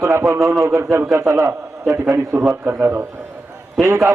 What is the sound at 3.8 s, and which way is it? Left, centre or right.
Speech, right.